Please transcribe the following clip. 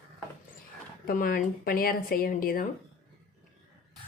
இப்போ பணியாரம் செய்ய வேண்டியதான்.